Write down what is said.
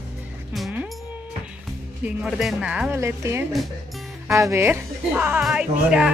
Bien ordenado le tiene. A ver. Ay, mira.